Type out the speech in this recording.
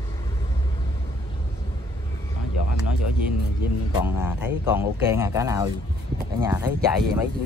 Vỏ em nói vỏ zin còn thấy còn ok nha, cả nào cả nhà thấy chạy gì mấy.